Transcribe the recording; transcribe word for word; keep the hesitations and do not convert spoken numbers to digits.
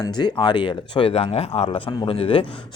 அஞ்சு ஆறு ஏழு. ஸோ இதாங்க ஆறு லெசன் முடிஞ்சுது.